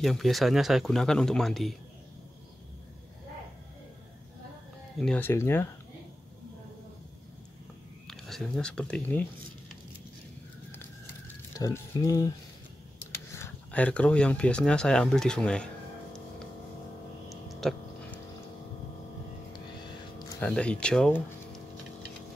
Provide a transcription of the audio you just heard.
Yang biasanya saya gunakan untuk mandi. Ini hasilnya. Hasilnya seperti ini. Dan ini air keruh yang biasanya saya ambil di sungai. Tek. Landak hijau.